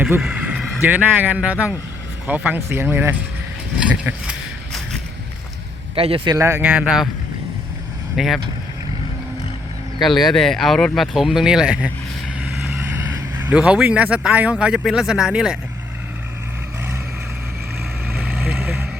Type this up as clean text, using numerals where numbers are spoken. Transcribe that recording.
ปุ๊บเจอหน้ากันเราต้องขอฟังเสียงเลยนะ ใกล้จะเสร็จแล้วงานเรา นี่ครับ ก็เหลือแต่เอารถมาถมตรงนี้แหละ ดูเขาวิ่งนะสไตล์ของเขาจะเป็นลักษณะนี้แหละ